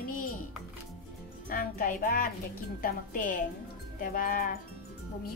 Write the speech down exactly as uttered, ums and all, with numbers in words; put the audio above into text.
นี่ ห่างไกลบ้านอยากกินตำมักแตงแต่ว่า บ่มี